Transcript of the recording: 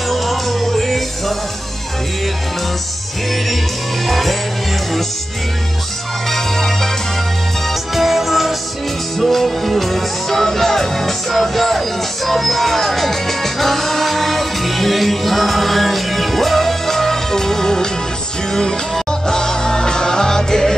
I wanna wake up in a city that never sleeps. Never seems so good, so good, so good, so good. I can't whoa, to again.